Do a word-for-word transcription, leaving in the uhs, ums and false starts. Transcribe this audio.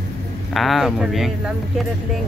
Ah, muy bien. Las mujeres leen.